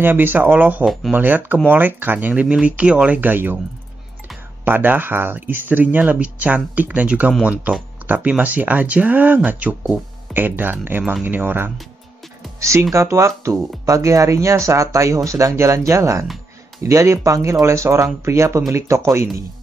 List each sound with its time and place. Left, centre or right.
0.0 s speech: right
3.2 s speech: right
4.6 s speech: right
12.5 s music: right
12.9 s speech: right